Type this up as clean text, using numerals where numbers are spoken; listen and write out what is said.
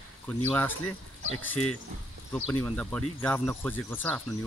को निवासले 100 रोपनीभन्दा बढी गाभ्न खोजेको छ आफ्नो।